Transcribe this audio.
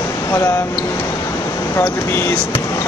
Well, I'm proud to be